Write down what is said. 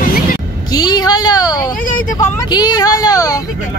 কি হলো, কি হলো?